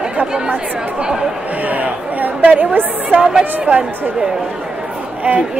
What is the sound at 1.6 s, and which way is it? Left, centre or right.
Speech, right.